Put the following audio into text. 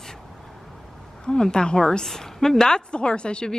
I want that horse. Maybe that's the horse I should be